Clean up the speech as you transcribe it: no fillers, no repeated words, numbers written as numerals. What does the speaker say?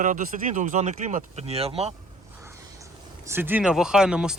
Ряду сидінь, двохзонний клімат, пневма. Сидіння в охайному.